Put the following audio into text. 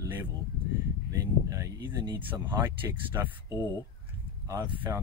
Level, then you either need some high-tech stuff, or I've found